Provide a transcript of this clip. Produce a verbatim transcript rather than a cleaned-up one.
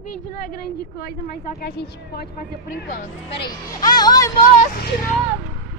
O vídeo não é grande coisa, mas é o que a gente pode fazer por enquanto. Peraí. Ah, oi, moço, de novo!